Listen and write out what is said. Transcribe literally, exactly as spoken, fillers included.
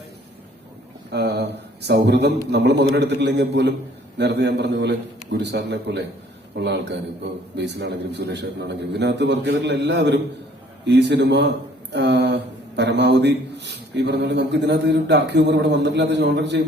ആ, സൗഹൃദം നമ്മൾ മുതലെടുത്തിട്ടില്ലെങ്കിൽ പോലും നേരത്തെ ഞാൻ പറഞ്ഞ പോലെ ഗുരുസാറിനെ പോലെ ഉള്ള ആൾക്കാർ, ഇപ്പൊ ബേസിലാണെങ്കിലും സുരേഷ് ഏട്ടനാണെങ്കിലും ഇതിനകത്ത് വർക്ക് ചെയ്തിട്ടുള്ള എല്ലാവരും ഈ സിനിമ ആ, പരമാവധി ഈ പറഞ്ഞ പോലെ നമുക്ക് ഇതിനകത്ത് ഒരു ഡാർക്ക് ഹ്യൂമർ ഇവിടെ വന്നിട്ടില്ലാത്ത ജോണർ ചെയ്യുമ്പോൾ.